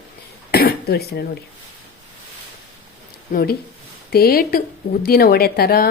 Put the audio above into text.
ತೋರಿಸ್ತೇನೆ ನೋಡಿ. ನೋಡಿ, ತೇಟು ಉದ್ದಿನ ವಡೆ ಥರ.